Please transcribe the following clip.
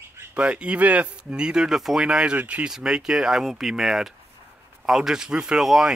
But even if neither the 49ers or Chiefs make it, I won't be mad. I'll just root for the Lions.